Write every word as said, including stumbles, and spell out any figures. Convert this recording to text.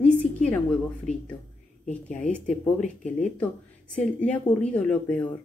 Ni siquiera un huevo frito. Es que a este pobre esqueleto se le ha ocurrido lo peor.